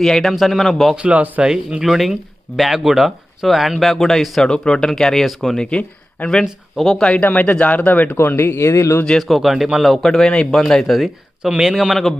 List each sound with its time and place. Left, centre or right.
0.0 s speech: centre
1.0 s speech: right
1.5 s speech: centre
5.6 s speech: centre
6.8 s speech: centre
7.2 s speech: left
9.3 s speech: centre